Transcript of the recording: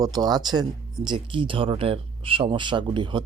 আছেন যে কি ধরনের সমস্যাগুলি হতে।